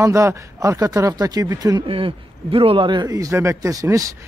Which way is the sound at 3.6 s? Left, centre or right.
Right.